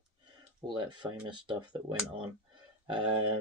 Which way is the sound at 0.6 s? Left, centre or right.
Centre.